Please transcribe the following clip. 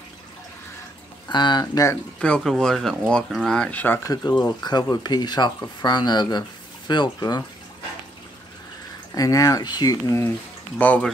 That filter wasn't working right, so I took a little cover piece off the front of the filter, and now it's shooting bubbles.